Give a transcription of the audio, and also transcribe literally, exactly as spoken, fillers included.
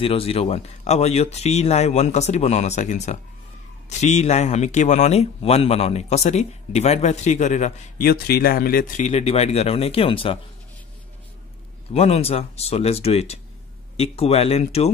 Zero zero one. अब यो थ्रीलाई वान कसरी बनाउन सकिन्छ? थ्रीलाई हामी के बनाउने? वान बनाउने। कसरी? Divide by three गरेर। यो थ्रीलाई हामीले थ्रीले डिभाइड गऱ्यो भने के हुन्छ? वान हुन्छ। So let's do it. Equivalent to.